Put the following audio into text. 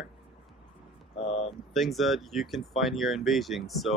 Things that you can find here in Beijing. So